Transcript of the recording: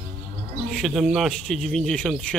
17,97.